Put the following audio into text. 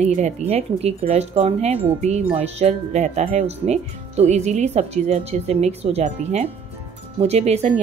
नहीं रहती है, क्योंकि क्रश्ड कॉर्न है वो भी मॉइस्चर रहता है उसमें, तो इजीली सब चीज़ें अच्छे से मिक्स हो जाती हैं। मुझे बेसन।